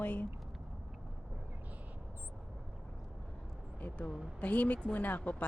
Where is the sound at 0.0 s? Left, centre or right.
Left.